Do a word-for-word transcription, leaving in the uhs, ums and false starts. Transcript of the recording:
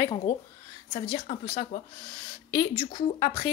En gros, ça veut dire un peu ça, quoi. Et du coup, après.